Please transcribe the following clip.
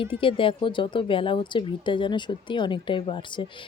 এদিকে দেখো যত বেলা হচ্ছে ভিড়টা যেন সত্যিই অনেকটাই বাড়ছে।